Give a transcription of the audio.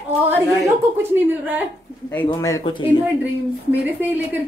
और ये लोग को कुछ नहीं मिल रहा है। नहीं, वो मेरे को चाहिए। इन हर ड्रीम्स मेरे से ही लेकर।